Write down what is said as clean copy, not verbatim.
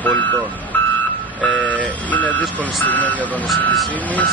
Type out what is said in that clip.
Πολιτών. Είναι δύσκολες στιγμές για το νησί της Σύμης.